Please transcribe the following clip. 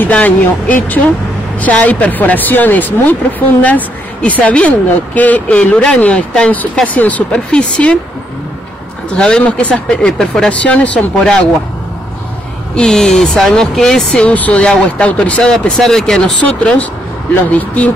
Daño hecho, ya hay perforaciones muy profundas y sabiendo que el uranio está casi en superficie, sabemos que esas perforaciones son por agua y sabemos que ese uso de agua está autorizado a pesar de que a nosotros los distintos.